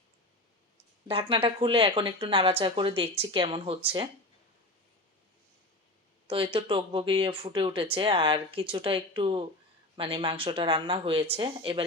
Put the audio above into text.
ঢাকনাটা খুলে এখন একটু নাড়াচাড়া করে দেখছি কেমন হচ্ছে। তো এই তো টকবগিয়ে ফুটে উঠেছে আর কিছুটা একটু মানে মাংসটা রান্না হয়েছে। এবার।